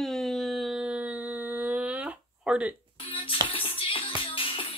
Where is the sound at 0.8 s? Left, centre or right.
Right.